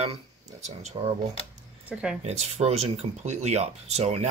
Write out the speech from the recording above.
That sounds horrible. It's okay. And it's frozen completely up. So now.